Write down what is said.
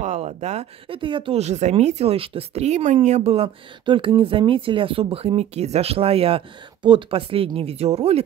Да, это я тоже заметила, что стрима не было, только не заметили особо хомяки. Зашла я под последний видеоролик.